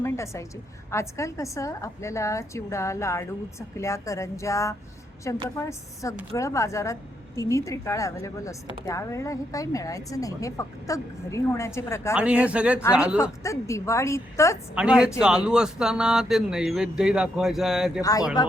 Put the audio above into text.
असायची. आजकाल कसं आपल्याला चिवडा, लाडू, चकल्या, करंज्या, शंकरपाळ्या सगळं बाजारात तिन्ही त्रिकाळ अवेलेबल असतं. त्यावेळेला हे काही मिळायचं नाही. हे फक्त घरी होण्याचे प्रकार होते. आणि हे सगळे चालू आणि फक्त दिवाळीतच आणि हे व्हायचे. चालू असताना ते नैवेद्यही दाखवायचं आहे, ते आई.